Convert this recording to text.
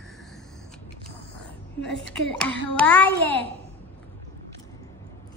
مسك القهواية.